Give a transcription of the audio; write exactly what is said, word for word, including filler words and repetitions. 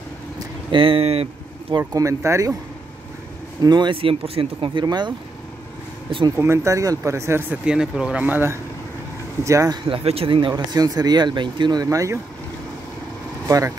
Eh, por comentario, no es cien por ciento confirmado, es un comentario. Al parecer se tiene programada ya la fecha de inauguración, sería el veintiuno de mayo, para